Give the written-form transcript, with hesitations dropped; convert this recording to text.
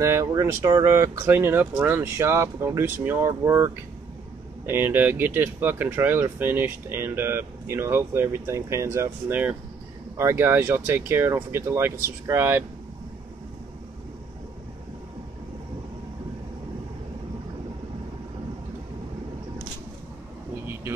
That we're gonna start cleaning up around the shop. We're gonna do some yard work and get this fucking trailer finished, and you know, hopefully everything pans out from there. Alright guys, y'all take care. Don't forget to like and subscribe. What you doing?